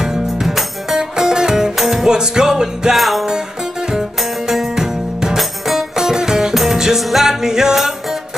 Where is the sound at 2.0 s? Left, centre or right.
Centre.